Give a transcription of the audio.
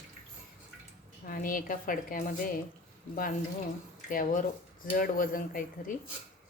आणि एका फडक्यामध्ये बांधून त्यावर जड वजन काहीतरी.